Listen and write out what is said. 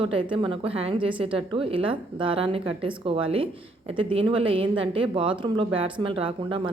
అయితే మనకు హ్యాంగ్ చేసేటట్టు ఇలా దారాన్ని కట్టేసుకోవాలి. అయితే దీనివల్ల ఏంటంటే బాత్రూంలో బ్యాడ్ స్మెల్ రాకుండా.